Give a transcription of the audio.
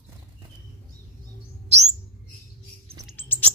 (no speech)